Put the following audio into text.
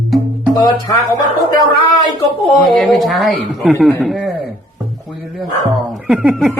เปิดฉากออกมาปุ๊บแล้วร้ายก็โอ้ ไม่ใช่ คุยกันเรื่องกลอง